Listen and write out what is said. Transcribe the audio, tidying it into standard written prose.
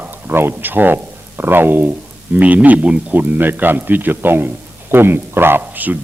เราชอบ เรามีหนี้บุญคุณในการที่จะต้องก้มกราบสุ